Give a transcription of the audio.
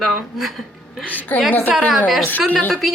No. Jak Skąd na to zarabiasz? Skąd na to pieniążki?